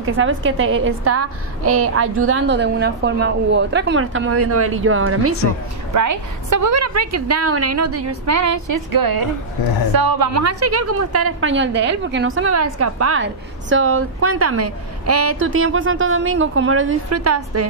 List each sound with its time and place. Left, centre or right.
0.0 s a woman's voice: right
5.9 s a woman's voice: right
10.3 s a woman's voice: right